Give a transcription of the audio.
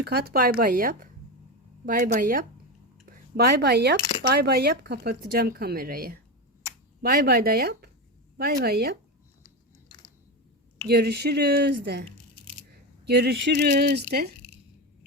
Kat bay bay yap. Bay bay yap. Bay bay yap. Bay bay yap. Kapatacağım kamerayı. Bay bay da yap. Bay bay yap. Görüşürüz de. Görüşürüz de.